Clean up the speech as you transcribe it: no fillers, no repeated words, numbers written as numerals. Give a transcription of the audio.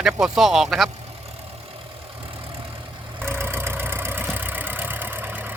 จะปลดโซ่ออกนะครับ